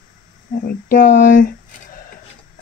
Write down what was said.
There we go.